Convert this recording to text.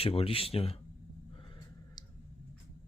Чего лишнего.